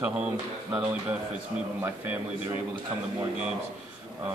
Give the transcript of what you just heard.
To home not only benefits me but my family. They're able to come to more games.